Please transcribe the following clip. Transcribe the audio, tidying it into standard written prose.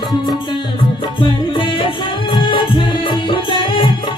परदेसा।